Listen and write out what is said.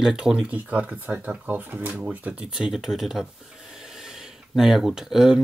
Elektronik, die ich gerade gezeigt habe, raus gewesen, wo ich das IC getötet habe. Naja gut.